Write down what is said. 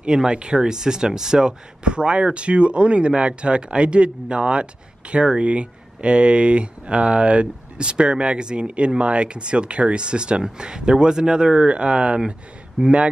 In my carry system. So prior to owning the MagTuck, I did not carry a spare magazine in my concealed carry system. There was another